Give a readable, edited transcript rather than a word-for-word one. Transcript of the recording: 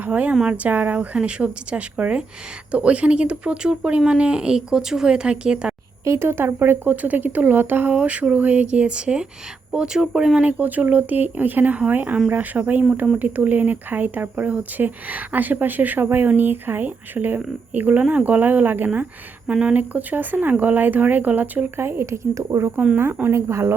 হয় আমার যারা ওখানে সবজি চাষ করে, তো ওইখানে কিন্তু প্রচুর পরিমাণে এই কচু হয়ে থাকে। এই তো তারপরে কচুতে কিন্তু লতা হওয়া শুরু হয়ে গিয়েছে। প্রচুর পরিমাণে কচুর লতি ওইখানে হয়। আমরা সবাই মোটামুটি তুলে এনে খাই, তারপরে হচ্ছে আশেপাশের সবাইও নিয়ে খায়। আসলে এগুলো না গলায়ও লাগে না, মানে অনেক কচু আছে না গলায় ধরে গলা চুলকায়, এটা কিন্তু ওরকম না, অনেক ভালো।